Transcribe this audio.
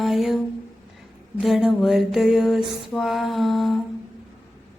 धनवर्धय स्वाहा.